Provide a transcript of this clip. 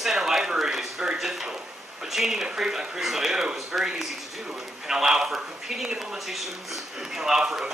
Standard library is very difficult, but changing a crate on crates.io is very easy to do and can allow for competing implementations, can allow for